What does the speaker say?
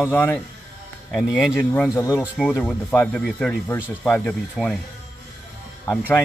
On it, and the engine runs a little smoother with the 5W30 versus 5W20. I'm trying